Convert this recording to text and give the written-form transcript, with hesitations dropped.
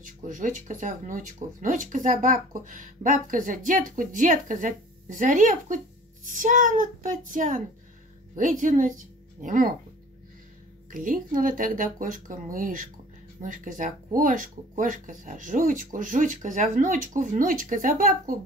Жучка за внучку, внучка за бабку, бабка за детку, детка за репку. Тянут, потянут, вытянуть не могут. Кликнула тогда кошка мышку, мышка за кошку, кошка за жучку, жучка за внучку, внучка за бабку.